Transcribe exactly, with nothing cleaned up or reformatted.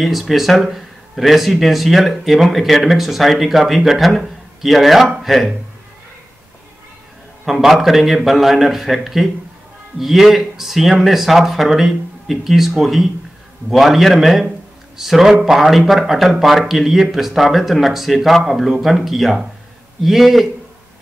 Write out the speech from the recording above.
Special residential एवं academic society का भी गठन किया गया है। हम बात करेंगे one liner fact की। ये सीएम ने सात फरवरी इक्कीस को ही ग्वालियर में सिरोल पहाड़ी पर अटल पार्क के लिए प्रस्तावित नक्शे का अवलोकन किया। ये।